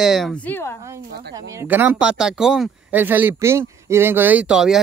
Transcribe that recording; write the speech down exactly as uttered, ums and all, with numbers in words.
Eh, Sí, va. Ay, no, gran patacón, el Felipín, y vengo yo y todavía.